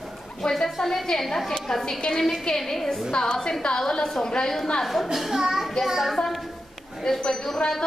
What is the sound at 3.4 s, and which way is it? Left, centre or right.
A woman's voice, left.